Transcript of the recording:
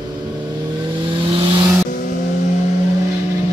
(no speech)